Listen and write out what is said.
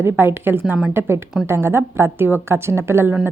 బయటకు వెళ్తున్నామంటే పెట్టుకుంటాం కదా, ప్రతి ఒక్క చిన్నపిల్లలు ఉన్న.